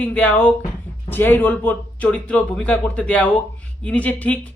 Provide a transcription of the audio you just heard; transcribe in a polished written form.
দেওয়া হোক, যেই রোল চরিত্র ভূমিকা করতে দেওয়া হোক, ইনি যে ঠিক।